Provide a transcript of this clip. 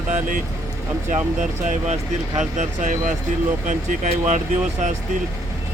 आले, आमचे आमदार साहेब असतील, खासदार साहेब असतील, लोकांचे काही वाढदिवस असतील.